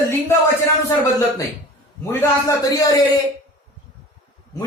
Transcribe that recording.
लिंग वचनानुसार बदलत नाही. मुलगा असला तरी अरे रे.